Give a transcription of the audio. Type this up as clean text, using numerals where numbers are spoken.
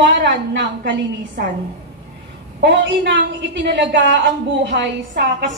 Ng kalinisan. O inang itinalaga ang buhay sa